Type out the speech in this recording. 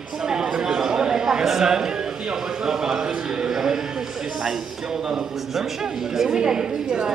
Mais oui, la grue.